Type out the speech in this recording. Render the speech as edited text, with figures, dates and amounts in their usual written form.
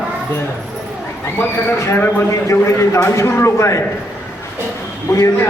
अहमदनगर शहरामध्ये जेवढे जे दानशूर लोक आहेत, मग यांनी.